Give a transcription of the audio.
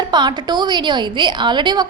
Part 2 video ఇది. Already ఒక